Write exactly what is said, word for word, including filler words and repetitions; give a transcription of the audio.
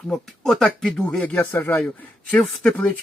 Отак під дуги, як я сажаю, чи в тепличці.